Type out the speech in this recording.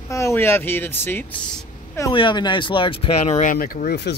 We have heated seats, and we have a nice large panoramic roof as